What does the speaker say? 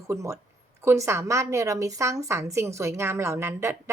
คุณหมด คุณสามารถเนรมิตสร้างสรรค์สิ่งสวยงามเหล่านั้น